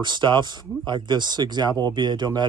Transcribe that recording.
Stuff. Like this example will be a Dometic.